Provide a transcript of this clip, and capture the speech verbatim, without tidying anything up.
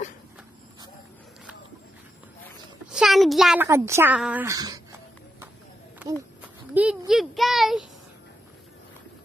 Siya naglalakad siya. Video guys.